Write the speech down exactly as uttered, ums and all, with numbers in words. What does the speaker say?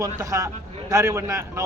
ಅಂತಹ ಕಾರ್ಯವನ್ನ ನಾವು.